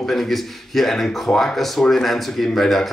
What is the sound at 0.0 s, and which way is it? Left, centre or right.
Speech, centre.